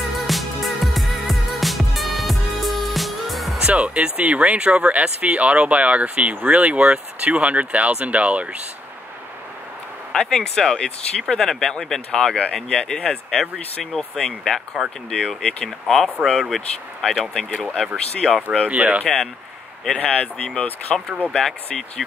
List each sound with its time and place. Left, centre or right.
0.1 s music: centre
3.5 s speech: right
10.1 s speech: centre
17.5 s speech: left
17.9 s speech: centre
18.7 s speech: right
19.9 s speech: left
20.9 s speech: centre